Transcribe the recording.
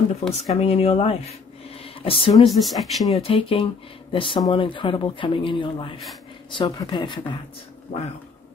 Wonderful is coming in your life. As soon as this action you're taking, there's someone incredible coming in your life. So prepare for that. Wow.